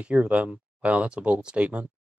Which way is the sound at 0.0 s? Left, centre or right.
Right.